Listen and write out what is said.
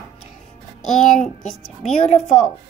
And it's beautiful.